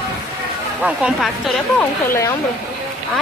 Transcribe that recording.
Bom, compactor é bom, que eu lembro.